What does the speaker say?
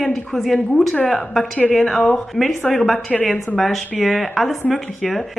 Die kursieren gute Bakterien auch, Milchsäurebakterien zum Beispiel, alles Mögliche.